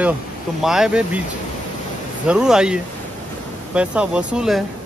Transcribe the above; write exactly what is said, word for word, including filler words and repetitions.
हो तो माया बे बीच ज़रूर आइए, पैसा वसूल है।